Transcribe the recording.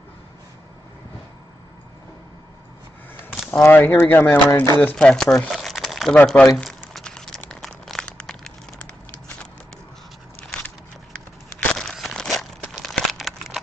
All right, here we go, man. We're going to do this pack first. Good luck, buddy.